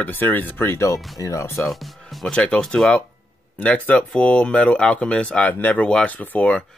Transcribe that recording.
The series is pretty dope, you know, so I'm gonna check those two out. Next up, Fullmetal Alchemist. I've never watched before.